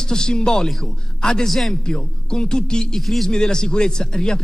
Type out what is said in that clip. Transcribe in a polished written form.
Simbolico, ad esempio, con tutti i crismi della sicurezza, riaprire.